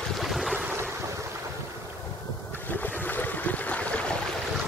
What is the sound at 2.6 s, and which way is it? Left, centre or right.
Boat, left.